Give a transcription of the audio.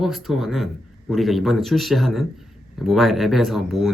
팝업 스토어는 우리가 이번에 출시하는 모바일 앱에서 모은